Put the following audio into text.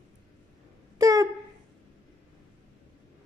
Та.